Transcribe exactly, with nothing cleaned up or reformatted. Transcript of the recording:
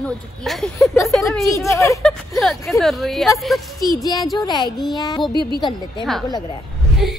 हो चुकी है। बस कुछ चीजें बस कुछ चीजें हैं जो रह गई हैं, वो भी अभी कर लेते हैं। हाँ। मेरे को लग रहा है।